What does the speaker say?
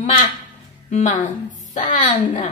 Ma, manzana.